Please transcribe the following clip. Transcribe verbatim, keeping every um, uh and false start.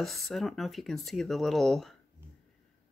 I don't know if you can see the little